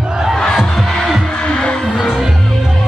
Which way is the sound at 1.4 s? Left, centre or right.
Left.